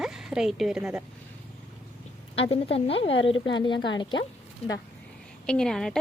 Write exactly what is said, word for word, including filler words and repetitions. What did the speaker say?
Rate വരുന്നത്. അതിന് തന്നെ വേറൊരു പ്ലാന്റ് ഞാൻ കാണിക്കാം. ഇതാ ഇങ്ങനെയാണ് കേട്ടോ.